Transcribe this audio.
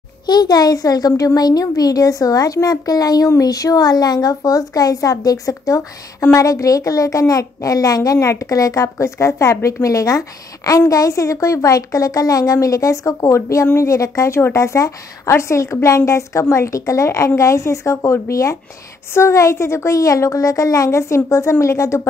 Hey guys, welcome to my new video. So आज मैं आपके लाई हूँ मीशो और लहंगा। फर्स्ट गाइस आप देख सकते हो हमारा ग्रे कलर का net लहंगा, नेट कलर का आपको इसका फैब्रिक मिलेगा। एंड गाइस ये कोई वाइट कलर का लहंगा मिलेगा, इसका कोट भी हमने दे रखा है छोटा सा और सिल्क ब्लेंड है इसका, multi colour. And guys इसका कोट भी है। सो गाइस ये कोई येलो कलर का लहंगा सिंपल सा मिलेगा, दुपट्टा।